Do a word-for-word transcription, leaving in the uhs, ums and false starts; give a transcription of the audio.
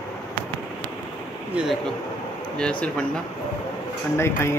ये देखो, ये सिर्फ अंडा, अंडा ही खाएंगे।